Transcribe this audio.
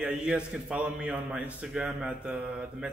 Yeah, you guys can follow me on my Instagram at the.